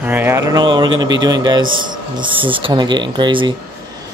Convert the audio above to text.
Alright, I don't know what we're gonna be doing, guys. This is kind of getting crazy.